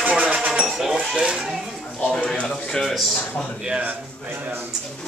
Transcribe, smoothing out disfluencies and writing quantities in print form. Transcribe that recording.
Corner from the fourth day, all the way up the coast. Yeah.